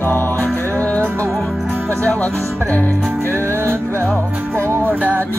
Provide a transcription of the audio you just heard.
Boer, vanzelfsprekend wel, voor dat.